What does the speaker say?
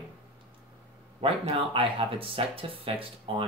Right now I have it set to fixed on